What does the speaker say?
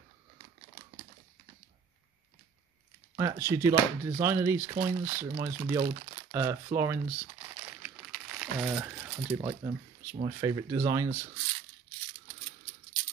I actually do like the design of these coins. It reminds me of the old florins. I do like them. It's one of my favourite designs.